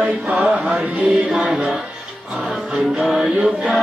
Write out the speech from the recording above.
पहाड हिमाल अखण्ड।